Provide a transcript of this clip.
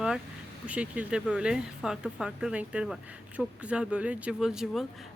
Var. Bu şekilde böyle farklı farklı renkleri var. Çok güzel böyle cıvıl cıvıl.